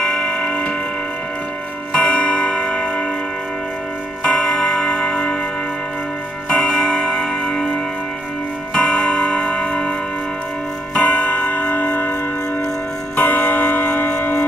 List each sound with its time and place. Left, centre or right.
0.0 s tick-tock: centre
2.0 s music: centre
4.2 s music: centre
6.5 s music: centre
8.7 s music: centre
11.0 s music: left
13.1 s clock: left